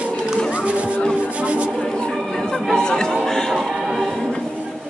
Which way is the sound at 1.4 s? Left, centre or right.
Right.